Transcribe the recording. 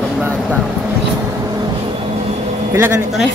Bata. Pila ganito na?